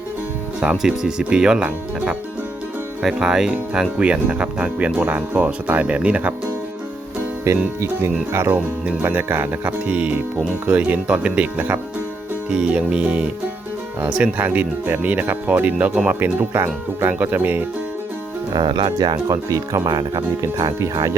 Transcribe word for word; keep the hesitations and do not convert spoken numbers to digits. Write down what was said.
สามสิบสี่สิบ ปีย้อนหลังนะครับ คล้ายๆทางเกวียนนะครับ ทางเกวียนโบราณก็สไตล์แบบนี้นะครับ เป็นอีกหนึ่งอารมณ์หนึ่งบรรยากาศนะครับที่ผมเคยเห็นตอนเป็นเด็กนะครับ ที่ยังมีเอ่อเส้นทางดินแบบนี้นะครับ พอดินแล้วก็มาเป็นลูกรังลูกรังก็จะมี เอ่อลาดยางคอนกรีตเข้ามานะครับ นี่เป็นทางที่หาย